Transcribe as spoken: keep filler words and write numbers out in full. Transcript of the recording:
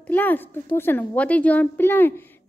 Last question, what is your plan?